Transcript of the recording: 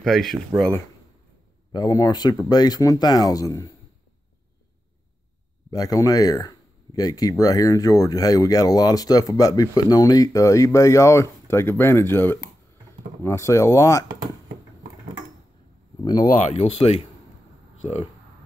Patience, brother. Palomar Superbase 1000. Back on the air. Gatekeeper out here in Georgia. Hey, we got a lot of stuff about to be putting on eBay, y'all. Take advantage of it. When I say a lot, I mean a lot. You'll see. So.